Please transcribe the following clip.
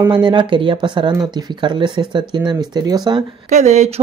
Manera quería pasar a notificarles esta tienda misteriosa, que de hecho